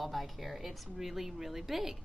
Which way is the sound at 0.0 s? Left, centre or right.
Centre.